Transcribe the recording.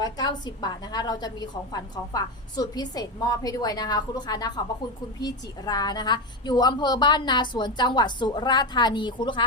190 บาทนะคะ เราจะมีของขวัญของฝากสุดพิเศษมอบให้ด้วยนะคะ คุณลูกค้านะขอบพระคุณคุณพี่จิรานะคะ อยู่อำเภอบ้านนาสวนจังหวัดสุราษฎร์ธานีคุณลูกค้า